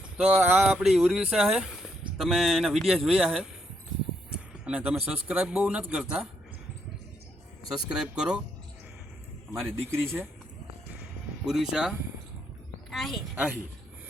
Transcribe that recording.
તો આ આપણી ઉર્વિશા છે. તમે એના વિડીયો જોયા છે અને તમે સબસ્ક્રાઈબ બહુ નથી કરતા, સબસ્ક્રાઈબ કરો. અમારી દીકરી છે ઉર્વિશા આહિર. આહિર.